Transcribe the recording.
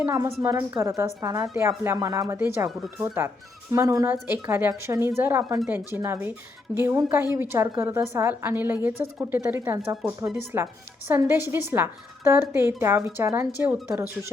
नामस्मरण करत असताना ते आपल्या मनामध्ये जागृत होतात. म्हणूनच एखाद्या क्षणी जर आपण त्यांची नावे घेऊन काही विचार करत असाल आणि लगेचच कुठेतरी त्यांचा फोटो दिसला, संदेश दिसला, तर ते त्या विचारांचे उत्तर असू शकते.